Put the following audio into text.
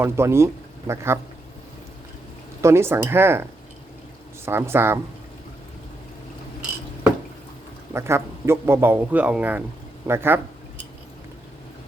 ตัวนี้นะครับ ตัวนี้สั่ง 5 3 3 นะครับ ยกเบาๆเพื่อเอางานนะครับ